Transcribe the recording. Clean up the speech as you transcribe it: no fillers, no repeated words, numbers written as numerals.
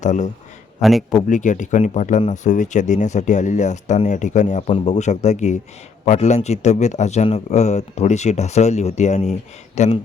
आलं. अनेक पब्लिक या ठिकाणी पाटलांना शुभेच्छा देण्यासाठी आलेले असताना या ठिकाणी आपण बघू शकता की पाटलांची तब्येत अचानक थोडीशी ढासळली होती आणि त्यानंतर.